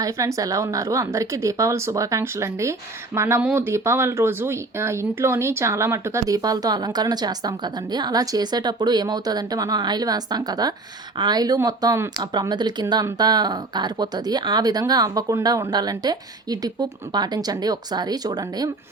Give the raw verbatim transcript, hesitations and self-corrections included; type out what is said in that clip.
Hi friends, ఎలా ఉన్నారు? అందరికీ దీపావళి శుభాకాంక్షలు అండి. మనము దీపావళి రోజు ఇంట్లోని చాలా మట్టుగా దీపాలతో అలంకరణ చేస్తాం కదండి. అలా చేసేటప్పుడు ఏమవుతుందంటే మనం ఆయిల్ వేస్తాం కదా, ఆయిల్ మొత్తం ఆ ప్రమిదల కింద అంతా కారిపోతుంది. ఆ విధంగా అవ్వకుండా ఉండాలంటే ఈ టిప్పు పాటించండి. ఒకసారి చూడండి.